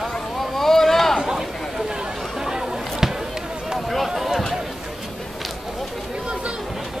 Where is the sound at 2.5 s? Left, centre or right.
Right.